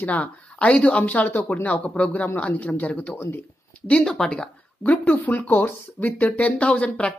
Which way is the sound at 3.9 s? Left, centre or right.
Centre.